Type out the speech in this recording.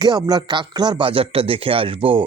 আমরা কাঁকড়ার বাজারটা দেখে আসব।